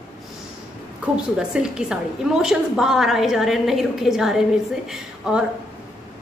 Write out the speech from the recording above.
खूबसूरत सिल्क की साड़ी। इमोशंस बाहर आए जा रहे हैं, नहीं रुके जा रहे हैं मेरे से। और।